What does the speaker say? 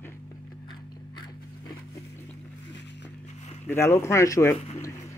You got a little crunch to it.